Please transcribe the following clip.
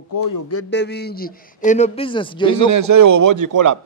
Oyogedde bingi. Eno bizinesi. Bizinesi eyo oba ogikola.